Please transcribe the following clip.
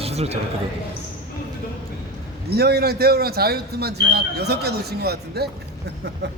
슛을 저렇게 넣. 인형이랑 태호랑 자유투만 지금 한 6개 놓친 것 같은데?